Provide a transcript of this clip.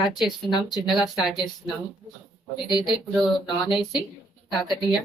Start చేస్తున్నాం, చిన్నగా start చేస్తున్నాము. ఇదైతే ఇప్పుడు నాన్ ఏసీ కాకతీయ.